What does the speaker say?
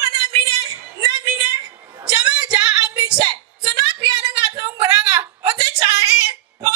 Na mine, na mine, jama ja ambiche. Tuna pia nga to ngbara nga, o ti cha e.